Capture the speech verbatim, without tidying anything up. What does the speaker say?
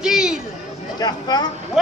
Deal. Scarpin.